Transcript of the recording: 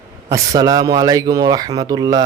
আসসালামু আলাইকুম রহমতুল্লাহ।